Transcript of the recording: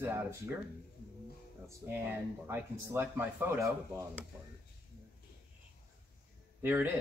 Out of here, and I can select my photo. The bottom part. There it is.